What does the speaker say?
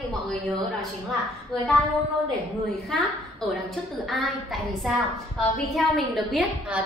Thì mọi người nhớ đó chính là người ta luôn luôn để người khác ở đằng trước từ I. Tại vì sao? Vì theo mình được biết.